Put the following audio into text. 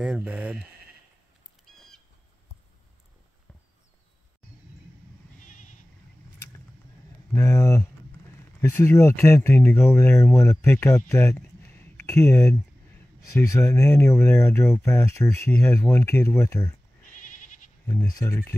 And bad. Now, this is real tempting to go over there and want to pick up that kid. See, so that nanny over there, I drove past her, she has one kid with her. And this other kid.